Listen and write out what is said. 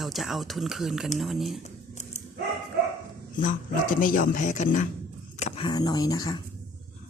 เราจะเอาทุนคืนกันนะวันนี้ เนาะเราจะไม่ยอมแพ้กันนะ กับฮานอยนะคะ